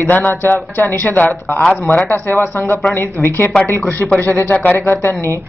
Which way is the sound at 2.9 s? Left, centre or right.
Left.